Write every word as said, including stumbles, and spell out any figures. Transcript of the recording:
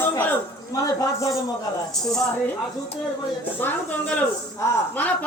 దొంగలు. మన పాఠశాల మొక్కల. వారి, మనం దొంగలు. మన.